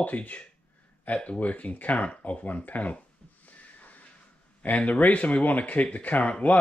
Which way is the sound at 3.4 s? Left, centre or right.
Left.